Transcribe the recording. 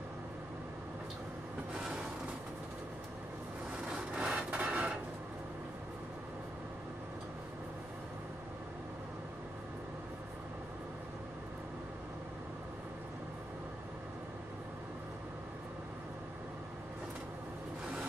(no speech)